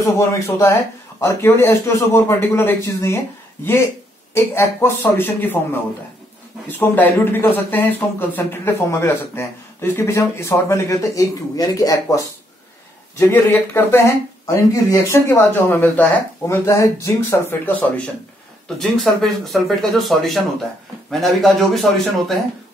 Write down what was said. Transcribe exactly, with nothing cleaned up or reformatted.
S O four mix होता है। और केवल H two S O four particular एक चीज नहीं है, ये एक एक्वस सॉल्यूशन की फॉर्म में होता है। इसको हम डाइल्यूट भी कर सकते हैं, इसको हम कंसंट्रेटेड फॉर्म में भी रख सकते हैं। तो इसके पीछे हम शॉर्ट में लिख लेते हैं ए क्यू, यानी कि एक्वस। जब ये रिएक्ट करते हैं और इनकी रिएक्शन के बाद जो हमें मिलता है वो मिलता है जिंक सल्फेट का सॉल्यूशन। तो zinc sulphate sulphate का जो सॉल्यूशन होता है, मैंने अभी कहा जो भी सॉल्यूशन होते हैं।